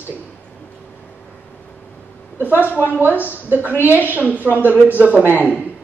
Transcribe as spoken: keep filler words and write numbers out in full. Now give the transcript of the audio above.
The first one was the creation from the ribs of a man.